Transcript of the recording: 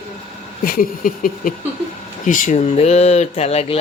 কি সুন্দর থালাগুলো।